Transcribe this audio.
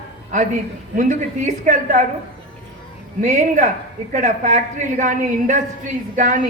అది ముందుకు తీసుకెళ్తారు. మెయిన్గా ఇక్కడ ఫ్యాక్టరీలు కానీ ఇండస్ట్రీస్ కానీ.